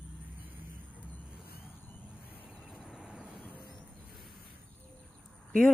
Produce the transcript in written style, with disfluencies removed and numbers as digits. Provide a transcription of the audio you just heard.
Beautiful.